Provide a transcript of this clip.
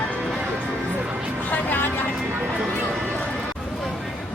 아니.